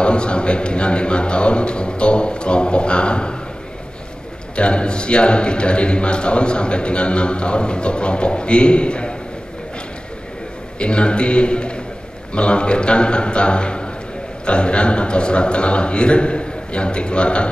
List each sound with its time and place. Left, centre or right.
0.0 s a man's voice: left
4.6 s a man's voice: left
10.8 s a man's voice: left